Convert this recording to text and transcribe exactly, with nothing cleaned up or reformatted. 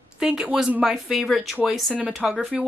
Think it was my favorite choice cinematography.